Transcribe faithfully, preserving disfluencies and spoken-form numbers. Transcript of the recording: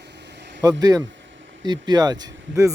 один і п'ять дизель.